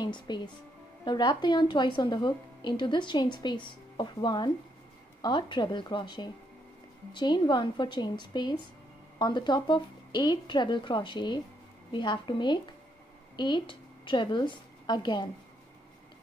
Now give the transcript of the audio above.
Space. Now wrap the yarn twice on the hook. Into this chain space of 1, a treble crochet. Chain 1 for chain space. On the top of 8 treble crochet, we have to make 8 trebles again.